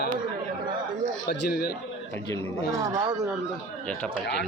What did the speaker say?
18,000. 18. జత 18.